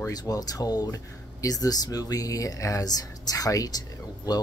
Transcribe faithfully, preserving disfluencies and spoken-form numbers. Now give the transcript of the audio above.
Well told. Is this movie as tight, well